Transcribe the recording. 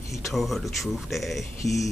He told her the truth that he